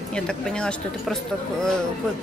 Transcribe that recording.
Я так поняла, что это просто.